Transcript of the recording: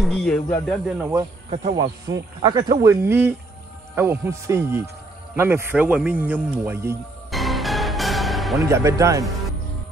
Yɛ Awurade, adɛn na woakata w'aso, akata w'ani wɔ ho sɛn yie, na mefrɛ wo a mennya mmuaeɛ yi? Wɔn de abɛdan me.